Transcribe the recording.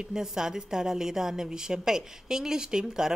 Fitness సాధిస్తాడా లేదా అన్న విషయంపై ఇంగ్లీష్ టీం.